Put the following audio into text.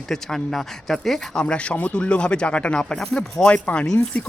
চান না, যাতে আমরা সমতুল্যভাবে জায়গাটা না পাই। আপনারা ভয় পান, ইনসিকিউর।